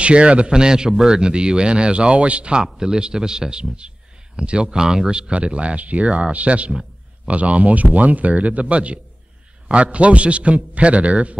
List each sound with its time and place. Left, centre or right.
0.0 s speech: right